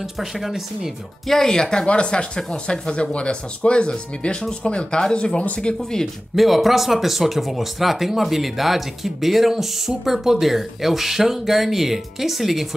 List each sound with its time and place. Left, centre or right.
0.0 s speech: centre
1.3 s speech: centre
6.3 s speech: centre